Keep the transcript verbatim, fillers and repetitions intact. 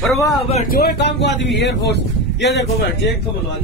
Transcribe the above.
और वाह भाई जो काम को आदमी एयरफोर्स, ये देखो भाई चेक तो बुलवा।